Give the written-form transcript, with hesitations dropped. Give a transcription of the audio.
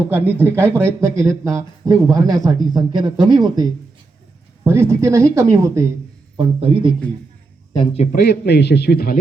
लोकांनी जे काही प्रयत्न केलेत ना, हे उभारण्यासाठी संख्येनं कमी होते, परिस्थितीनंही कमी होते, पण तरी देखील त्यांचे प्रयत्न यशस्वी झाले.